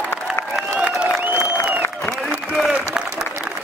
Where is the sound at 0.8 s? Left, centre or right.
Centre.